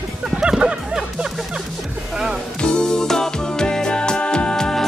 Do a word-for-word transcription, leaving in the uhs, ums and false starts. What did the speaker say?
Smooth operator.